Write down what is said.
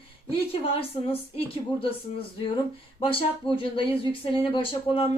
İyi ki varsınız, iyi ki buradasınız diyorum. Başak Burcu'ndayız. Yükseleni Başak olanlar.